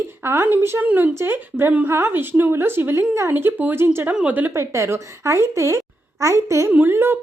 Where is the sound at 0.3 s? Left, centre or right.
Right.